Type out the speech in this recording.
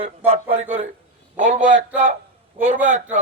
বাটপারি করে, বলবো একটা করবো একটা।